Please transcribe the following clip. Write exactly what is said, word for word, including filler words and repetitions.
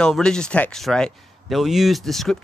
Know, religious texts, right? They'll use the scripture.